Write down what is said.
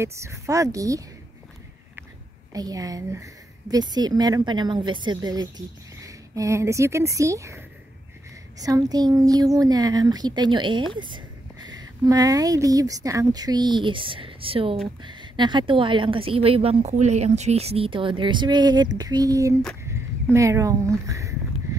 It's foggy. Ayan. Meron pa namang visibility. And as you can see, something new na makita nyo is may leaves na ang trees. So, nakatuwa lang kasi iba-ibang kulay ang trees dito. There's red, green, merong